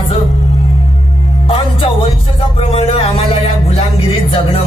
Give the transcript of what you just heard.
आमच्या वंशजाप्रमाणे आम्हाला या गुलामगिरीत जगणं.